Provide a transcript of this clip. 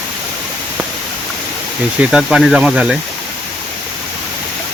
हे शेतात पाणी जमा झालंय.